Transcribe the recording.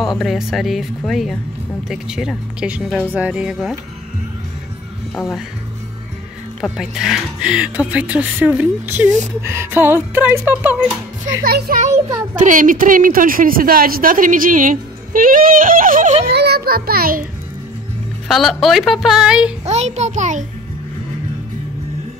Obra e essa areia ficou aí, ó. Vamos ter que tirar, porque a gente não vai usar areia agora. Ó lá. Papai trouxe seu brinquedo. Fala, traz, papai. Papai, sai, papai. Treme, treme então de felicidade. Dá tremidinha. Olha, papai. Fala, oi, papai. Oi, papai.